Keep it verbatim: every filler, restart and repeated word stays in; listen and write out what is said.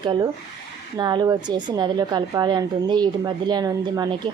నాలుగు వచ్చేసి నదిలో కలపాలి అంటుంది. వీటి మధ్యలోనే ఉంది మనకి.